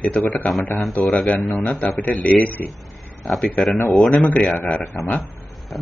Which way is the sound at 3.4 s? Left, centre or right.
Centre.